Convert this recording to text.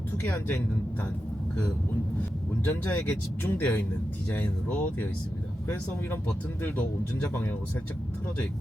툭에 앉아 있는 듯한 그 운전자에게 집중되어 있는 디자인으로 되어 있습니다. 그래서 이런 버튼들도 운전자 방향으로 살짝 틀어져 있고.